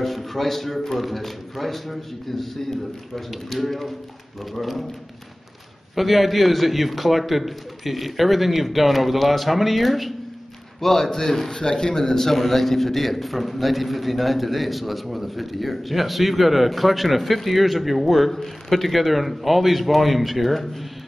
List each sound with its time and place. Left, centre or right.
0.0 s a man's voice: centre
5.9 s a man's voice: centre
10.8 s a man's voice: centre